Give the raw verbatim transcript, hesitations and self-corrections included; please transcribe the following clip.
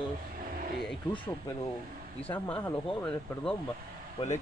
eh, incluso, pero quizás más a los jóvenes, perdón, va, por el hecho.